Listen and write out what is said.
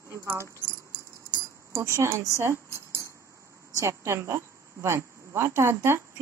About question answer chapter number 1. What are the